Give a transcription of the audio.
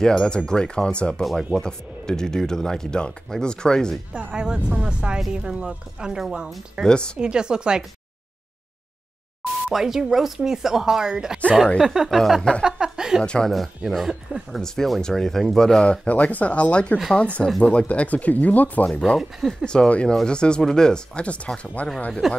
Yeah, that's a great concept, but like, what the f did you do to the Nike Dunk? Like, this is crazy. The eyelets on the side even look underwhelmed. This? He just looks like, why did you roast me so hard? Sorry. Not trying to, you know, hurt his feelings or anything, but like I said, I like your concept, but like the execute, you look funny, bro. So, you know, it just is what it is. I just talked, why do I